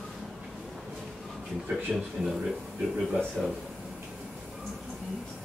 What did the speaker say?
Infections in the red blood cells.